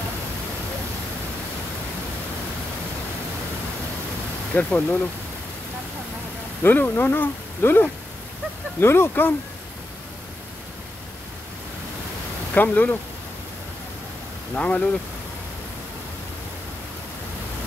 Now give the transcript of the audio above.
Careful لولو. لولو no no لولو لولو come come لولو. نعم لولو.